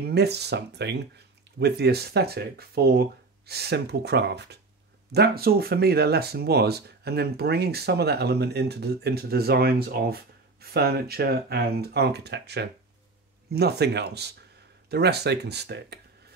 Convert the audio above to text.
Missed something with the aesthetic for simple craft. That's all for me their lesson was, and then bringing some of that element into designs of furniture and architecture. Nothing else. The rest they can stick.